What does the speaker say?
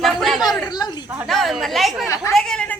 Powder लावली. Light पुढे गेले.